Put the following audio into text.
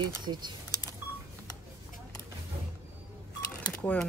Такой он.